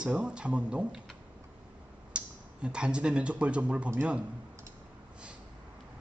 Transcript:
있어요. 잠원동. 단지 내 면적별 정보를 보면.